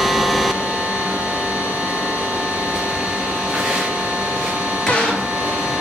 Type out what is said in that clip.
(no speech)